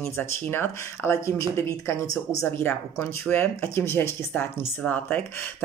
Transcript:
Nic začínat, ale tím, že devítka něco uzavírá, ukončuje a tím, že je ještě státní svátek,